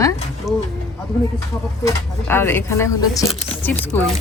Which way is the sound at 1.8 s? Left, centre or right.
Centre.